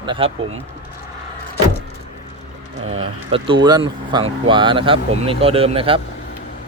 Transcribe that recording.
นะครับผม ประตูด้านฝั่งขวานะครับ ผมนี่ก็เดิมนะครับ